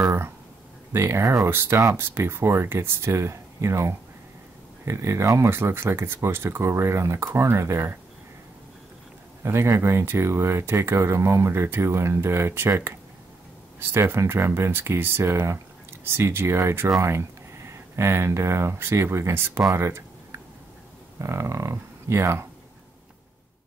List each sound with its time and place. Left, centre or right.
0.9 s speech: right
5.6 s speech: right
9.4 s speech: right
19.7 s a sound: right
21.2 s speech: right